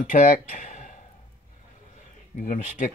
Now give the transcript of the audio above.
Contact. You're going to stick